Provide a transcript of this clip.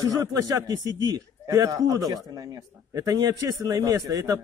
Чужой площадке сидишь. Ты Это откуда? Общественное место. Это не общественное место, это